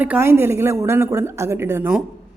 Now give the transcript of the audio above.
காய்ந்த இலைகளை உடனுக்குடன் அகற்றிடணும்.